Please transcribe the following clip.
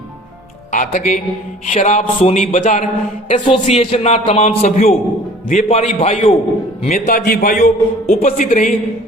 આ તકે શરાફ સોની બજાર એસોસિએશનના તમામ સભ્યો, વેપારી ભાઈઓ, મહેતાજી ભાઈઓ ઉપસ્થિત રહી.